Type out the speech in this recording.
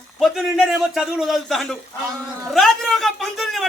పొద్దునుండనేమో చదువులు చదువుతాడు, రాత్రి ఒక పంతుల్ని.